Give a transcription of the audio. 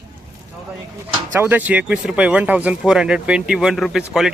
1421 रुपये, ₹1421 quality.